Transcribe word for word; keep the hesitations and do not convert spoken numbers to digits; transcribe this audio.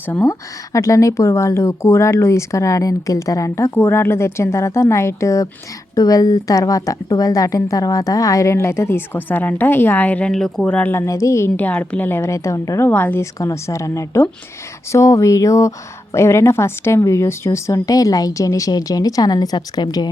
కోసము. అట్లనే ఇప్పుడు వాళ్ళు కూరాళ్ళు తీసుకురావడానికి వెళ్తారంట. కూరాళ్ళు తెచ్చిన తర్వాత నైట్ ట్వెల్వ్ తర్వాత, ట్వెల్వ్ దాటిన తర్వాత ఐరన్లు అయితే తీసుకొస్తారంట. ఈ ఐరన్లు కూరాళ్ళు అనేది ఇంటి ఆడపిల్లలు ఎవరైతే ఉంటారో వాళ్ళు తీసుకొని వస్తారు అన్నట్టు. సో వీడియో ఎవరైనా first time videos చూస్తుంటే లైక్ చేయండి, షేర్ చేయండి, ఛానల్ని సబ్స్క్రైబ్ చేయండి.